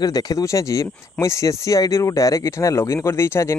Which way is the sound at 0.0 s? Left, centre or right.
Left.